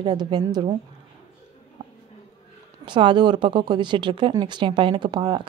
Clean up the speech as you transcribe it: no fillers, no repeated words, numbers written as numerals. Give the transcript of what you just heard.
அது வெந்துடும். ஸோ அது ஒரு பக்கம் கொதிச்சிட்ருக்கு. நெக்ஸ்ட் என் பையனுக்கு.